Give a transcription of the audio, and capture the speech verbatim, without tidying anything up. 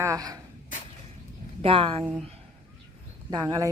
ด่าง ด่างอะไร